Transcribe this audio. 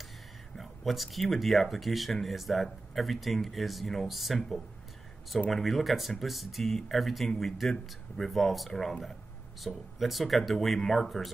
Now, what's key with the application is that everything is, simple. So when we look at simplicity, everything we did revolves around that. So let's look at the way markers